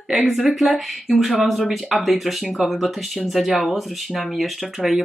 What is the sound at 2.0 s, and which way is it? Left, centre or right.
Speech, centre.